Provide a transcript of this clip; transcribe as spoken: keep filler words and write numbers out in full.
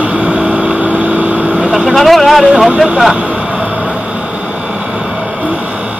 Tá chegando o horário, hein? Vamos tentar.